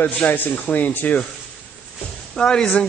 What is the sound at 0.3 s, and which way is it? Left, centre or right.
Speech, left.